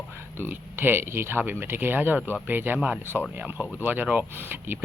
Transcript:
သူထည့်ရေးထားပေမဲ့တကယ်ကကျတော့သူကဘယ်ခြမ်းမှာဆော့နေရမဟုတ်ဘူး။သူကကျတော့ဒီ